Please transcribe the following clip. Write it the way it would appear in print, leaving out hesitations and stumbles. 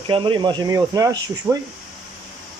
كامري ماشي 112 وشوي.